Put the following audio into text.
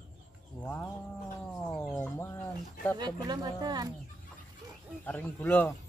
Wow, mantap, Duwe gula mboten? Paring gula.